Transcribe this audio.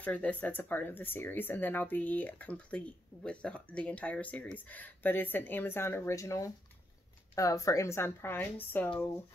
After this, that's a part of the series, and then I'll be complete with the entire series. But it's an Amazon original for Amazon Prime, so.